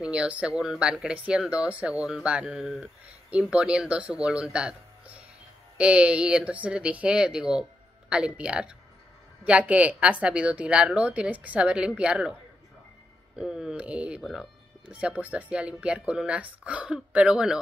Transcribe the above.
Niños según van creciendo, según van imponiendo su voluntad. Y entonces le dije, digo, a limpiar. Ya que has sabido tirarlo, tienes que saber limpiarlo. Y bueno, se ha puesto así a limpiar con un asco. Pero bueno,